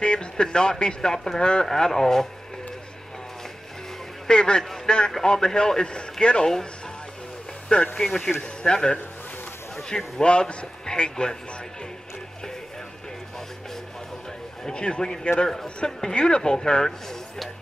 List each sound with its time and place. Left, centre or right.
0.0 s speech: left
1.7 s speech: centre
4.3 s speech: left
7.9 s speech: centre
9.9 s speech: left
14.6 s speech: left